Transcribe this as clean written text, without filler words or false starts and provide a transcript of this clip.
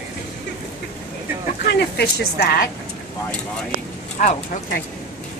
What kind of fish is that? Mahi mahi. Oh, okay.